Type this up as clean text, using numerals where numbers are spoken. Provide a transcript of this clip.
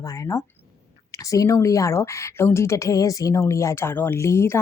ပါတယ်နော်။ဈေးနှုန်းလေးကတော့လုံချည်တစ်ထည်ရဲ့ဈေးနှုန်းလေးကကြတော့